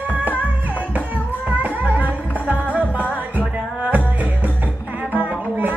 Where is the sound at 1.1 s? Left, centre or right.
Right.